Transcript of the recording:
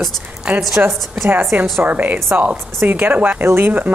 And it's just potassium sorbate salt. So you get it wet. I leave